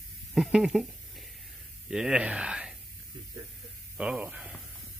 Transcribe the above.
Yeah. Oh.